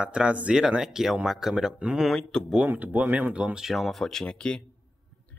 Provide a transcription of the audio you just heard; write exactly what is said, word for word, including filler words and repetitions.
Traseira, né, que é uma câmera muito boa, muito boa mesmo. Vamos tirar uma fotinha aqui.